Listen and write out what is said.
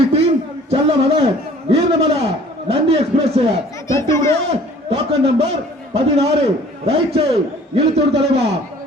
Team செல்ல மலர் வீரமல Nandi express தட்டி விடு. Token number 16 right side இழுத்தூர் தலைவா.